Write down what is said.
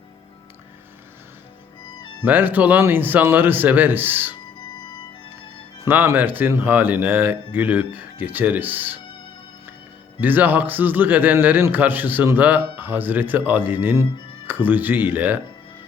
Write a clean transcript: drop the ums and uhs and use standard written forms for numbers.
Mert olan insanları severiz. Namertin haline gülüp geçeriz. Bize haksızlık edenlerin karşısında Hazreti Ali'nin kılıcı ile